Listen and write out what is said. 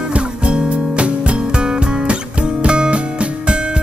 (no speech)